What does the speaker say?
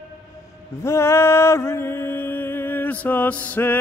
There is a